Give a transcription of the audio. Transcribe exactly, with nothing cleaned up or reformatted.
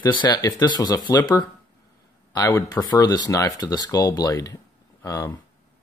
This ha if this was a flipper, I would prefer this knife to the skull blade. Um,